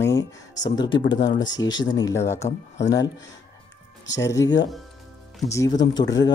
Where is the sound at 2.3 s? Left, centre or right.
Left.